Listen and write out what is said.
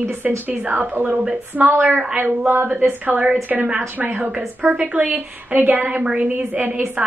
To cinch these up a little bit smaller. I love this color. It's gonna match my Hokas perfectly. And again, I'm wearing these in a size